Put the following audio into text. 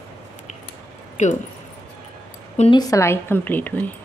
2। 19 सिलाई कंप्लीट हुई।